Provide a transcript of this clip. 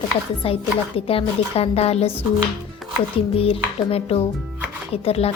प्रकारचं साहित्य लागते. त्यामध्ये कांदा, लसूण, कोथिंबीर, टोमॅटो हे तर.